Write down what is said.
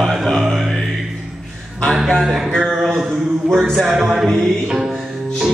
I like. I've got a girl who works at IB. She